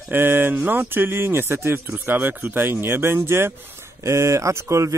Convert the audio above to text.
No, czyli niestety truskawek tutaj nie będzie. Aczkolwiek.